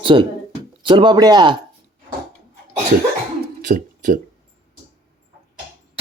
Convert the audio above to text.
चल चल बाबड्या, चल चल चल.